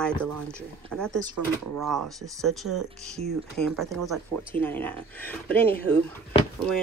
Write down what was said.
The laundry. I got this from Ross. It's such a cute hamper. I think it was like $14.99. But anywho, I'm wearing